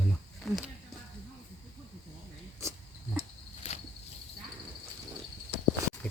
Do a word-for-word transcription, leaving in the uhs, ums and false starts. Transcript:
เนาะ